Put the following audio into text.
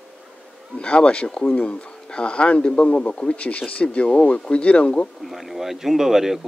Ntabashe kunyumva, nta handi mba ngomba kubicisha sibye wowe kugira ngo Man, wajya umbabarira.